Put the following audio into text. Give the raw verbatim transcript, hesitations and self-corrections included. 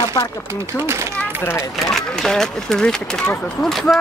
Парка Пинчо. Здравейте. Ето вижте какво се случва.